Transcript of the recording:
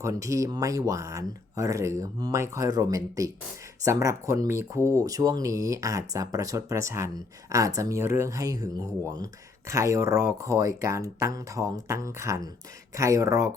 คนที่ไม่หวานหรือไม่ค่อยโรแมนติกสำหรับคนมีคู่ช่วงนี้อาจจะประชดประชัน อาจจะมีเรื่องให้หึงหวง ใครรอคอยการตั้งท้องตั้งครรภ์ใครรอ